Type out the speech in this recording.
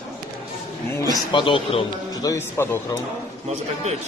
Mój spadochron. Czy to jest spadochron? Może tak być.